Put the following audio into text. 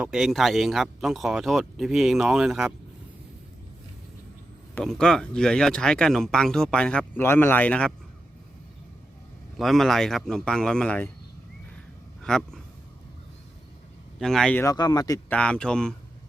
ตกเองถ่ายเองครับ ต้องขอโทษพี่ๆน้องเลยนะครับ ผมก็เหยื่อที่เราใช้กับขนมปังทั่วไปนะครับร้อยมาลัยนะครับ ร้อยมาลัยครับขนมปังร้อยมาลัย ครับ ยังไงเดี๋ยวเราก็มาติดตามชม